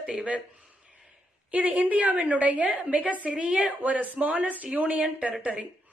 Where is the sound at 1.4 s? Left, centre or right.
Right.